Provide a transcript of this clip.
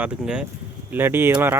பார்த்துக்குங்க. இல்லாட்டி இதெல்லாம்.